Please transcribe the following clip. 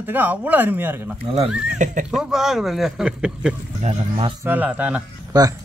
அவ்வளோ அருமையாக இருக்குண்ணா. நல்லா இருக்கு, சூப்பராக இருக்கு. அந்த மசாலா தானே.